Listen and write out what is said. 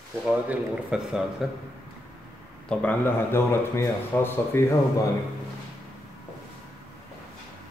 وهذه الغرفة الثالثة، طبعا لها دورة مياه خاصة فيها وبانيو.